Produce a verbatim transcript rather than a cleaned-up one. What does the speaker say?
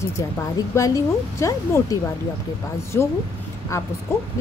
चाहे बारीक वाली हो चाहे मोटी वाली हो, आपके पास जो हो आप उसको।